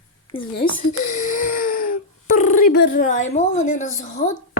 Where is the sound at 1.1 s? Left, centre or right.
Left.